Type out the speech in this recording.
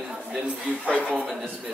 Then you pray for them and dismiss.